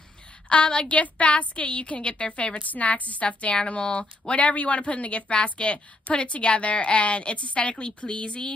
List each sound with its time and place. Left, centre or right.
0.5 s a woman's voice: left